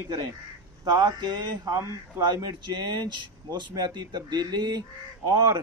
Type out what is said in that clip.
करें, ताकि हम क्लाइमेट चेंज, मौसमियाती तब्दीली और।